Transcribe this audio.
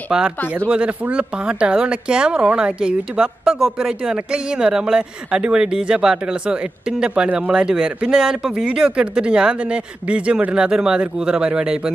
Party, അതുപോലെ തന്നെ full പാട്ടാണ്. അതുകൊണ്ട് ക്യാമറ ഓൺ ആക്കിയ യൂട്യൂബ് അപ്പം കോപ്പിറൈറ്റ് എന്ന് പറഞ്ഞാൽ ക്ലീൻ എന്ന് പറഞ്ഞാൽ നമ്മളെ അടിപൊളി DJ പാട്ടുകൾ. സോ എട്ടിന്റെ പണി നമ്മളായിട്ട് വേറെ. പിന്നെ ഞാനിപ്പം വീഡിയോ ഒക്കെ എടുത്തിട്ട് ഞാൻ തന്നെ BGM ഇടുന്നത് അതൊരു മാതിരി കൂതറ പരിപാടിയായി.